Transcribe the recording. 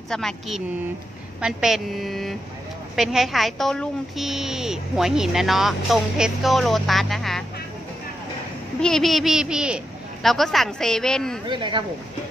จะมากิน มันเป็นคล้ายๆ โต้รุ่งที่หัวหินนะเนาะตรงเทสโก้โลตัสนะคะ พี่พี่พี่พี่เราก็สั่งเซเว่น ไม่เป็นไรครับผม